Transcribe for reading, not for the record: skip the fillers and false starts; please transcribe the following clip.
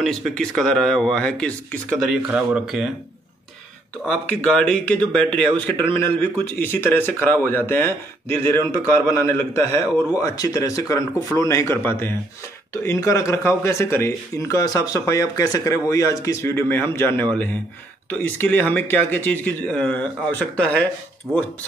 इस पर किस कदर आया हुआ है, किस किस कदर ये ख़राब हो रखे हैं। तो आपकी गाड़ी के जो बैटरी है उसके टर्मिनल भी कुछ इसी तरह से ख़राब हो जाते हैं, धीरे धीरे उन पर कार्बन आने लगता है और वो अच्छी तरह से करंट को फ्लो नहीं कर पाते हैं। तो इनका रख रखाव कैसे करें, इनका साफ़ सफाई आप कैसे करें, वही आज की इस वीडियो में हम जानने वाले हैं। तो इसके लिए हमें क्या क्या चीज़ की आवश्यकता है वो।